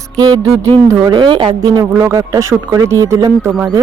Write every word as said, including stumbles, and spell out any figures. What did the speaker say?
আজকে দুদিন ধরে একদিনে ব্লগ একটা শ্যুট করে দিয়ে দিলাম তোমাদের।